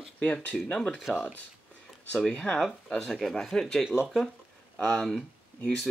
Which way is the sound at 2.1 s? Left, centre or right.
Centre.